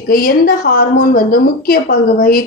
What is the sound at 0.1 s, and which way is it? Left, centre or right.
A woman's voice, left.